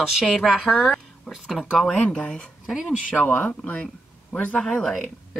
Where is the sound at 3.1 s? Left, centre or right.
Left.